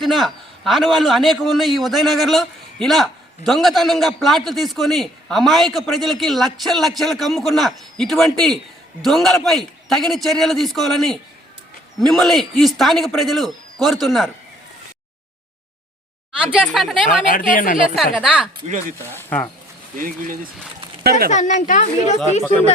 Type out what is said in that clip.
ఆనవాళ్ళు అనేకం ఉన్నాయి ఈ ఉదయనగర్లో. ఇలా దొంగతనంగా ప్లాట్లు తీసుకొని అమాయక ప్రజలకి లక్షల లక్షలు కమ్ముకున్న ఇటువంటి దొంగలపై తగిన చర్యలు తీసుకోవాలని మిమ్మల్ని ఈ స్థానిక ప్రజలు కోరుతున్నారు. ఆఫ్ చేస్తాంటేనే మా మీద కేసులు చేస్తారు కదా. అన్నాక వీడియో తీసుకుంటారు.